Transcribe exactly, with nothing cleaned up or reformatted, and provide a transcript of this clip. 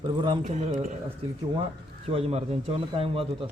प्रभू रामचंद्र असतील किंवा शिवाजी महाराज यांच्यावरनं कायम वाद होत असतात.